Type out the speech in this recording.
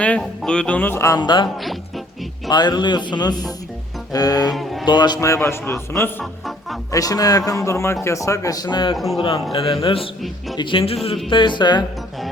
Duyduğunuz anda ayrılıyorsunuz, dolaşmaya başlıyorsunuz. Eşine yakın durmak yasak, eşine yakın duran elenir. İkinci düzlükte ise